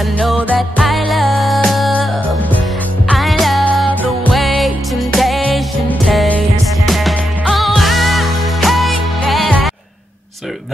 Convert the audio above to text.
Know that I love the way temptation tastes. Oh, I hate that. So.